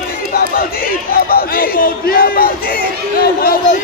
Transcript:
Deep, elbow deep, elbow deep, elbow deep, elbow.